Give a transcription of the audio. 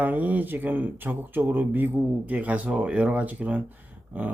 지금 적극적으로 미국에 가서 여러 가지 그런